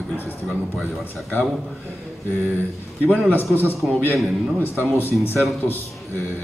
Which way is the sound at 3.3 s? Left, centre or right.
Left.